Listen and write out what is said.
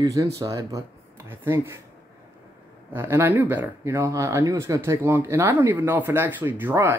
Use inside, but I think, and I knew better, you know, I knew it was going to take long, and I don't even know if it actually dried.